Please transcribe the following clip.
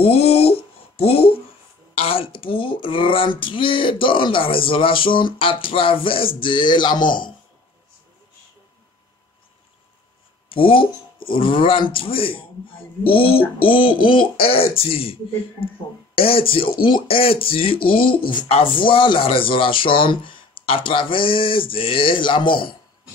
Pour rentrer dans la résurrection à travers de la mort. Pour rentrer, où être ou avoir la résurrection à travers de la mort.